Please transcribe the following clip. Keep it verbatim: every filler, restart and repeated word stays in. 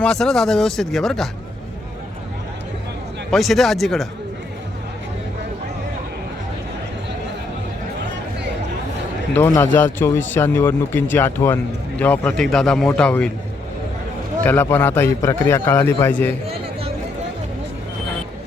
वासरा दादा व्यवस्थित घे बरं का. पैसे दे आजीकडं. दोन हजार चोवीसच्या निवडणुकींची आठवण जेव्हा प्रतीक दादा मोठा होईल, त्याला पण आता ही प्रक्रिया कळाली पाहिजे.